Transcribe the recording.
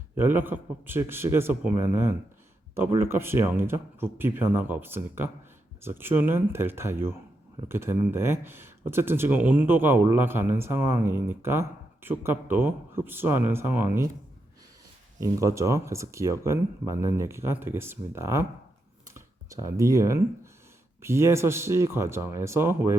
열역학 법칙 식에서 보면은 W 값이 0이죠. 부피 변화가 없으니까. 그래서 Q는 델타 U 이렇게 되는데 어쨌든 지금 온도가 올라가는 상황이니까 Q 값도 흡수하는 상황이 인 거죠. 그래서 기역은 맞는 얘기가 되겠습니다. 자, 니은 B에서 C 과정에서